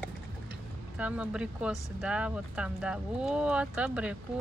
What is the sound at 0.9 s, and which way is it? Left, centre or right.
Speech, centre.